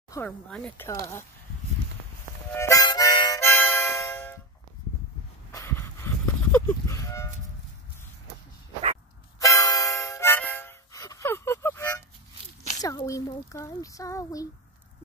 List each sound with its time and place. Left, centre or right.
0.1 s speech: centre
2.5 s harmonica: centre
5.5 s livestock: centre
9.4 s harmonica: centre
12.8 s speech: centre